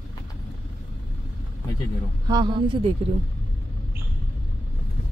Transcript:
मैं क्या कह रहा हूँ? हाँ हाँ, से देख रही हूँ।